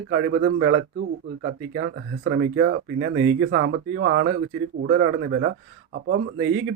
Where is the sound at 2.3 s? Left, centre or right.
Right.